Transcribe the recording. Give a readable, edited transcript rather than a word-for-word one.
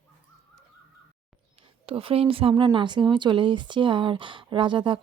তো ফ্রেন্ডস, আমরা নার্সিংহোমে চলে এসেছি আর রাজা।